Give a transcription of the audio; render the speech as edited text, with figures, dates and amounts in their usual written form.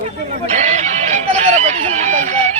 எத்தனை தடவை பெட்டிஷன் கொடுத்தாங்க சார்?